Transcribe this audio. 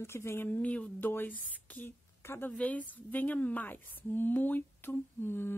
Que venha 1000, 2, que cada vez venha mais, muito.